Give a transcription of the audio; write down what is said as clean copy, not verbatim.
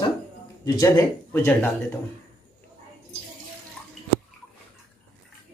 जो जल है वो जल डाल देता हूँ।